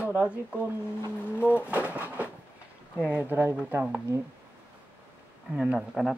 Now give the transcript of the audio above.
ラジコンの、ドライブタウンになるのかな。